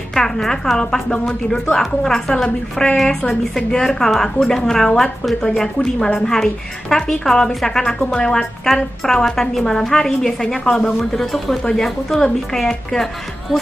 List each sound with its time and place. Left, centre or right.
0.1 s speech: centre
5.8 s speech: centre
6.1 s speech: centre